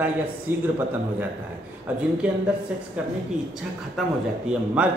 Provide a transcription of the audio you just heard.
या शीघ्र पतन हो जाता है और जिनके अंदर सेक्स करने की इच्छा खत्म हो जाती है, मर।